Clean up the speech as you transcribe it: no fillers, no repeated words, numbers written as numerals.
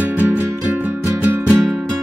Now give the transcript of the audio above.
(no speech)